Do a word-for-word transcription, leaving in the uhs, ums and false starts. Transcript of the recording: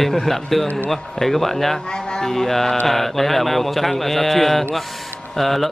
Đạm tương đúng không? Đấy các bạn nhá. Thì à, đây là một trong những cái uh, lợn.